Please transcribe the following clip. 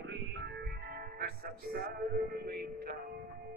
וספסל מיותר.